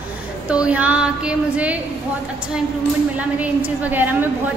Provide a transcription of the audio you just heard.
तो यहाँ आके मुझे बहुत अच्छा इम्प्रूवमेंट मिला, मेरे इंचेस वगैरह में बहुत।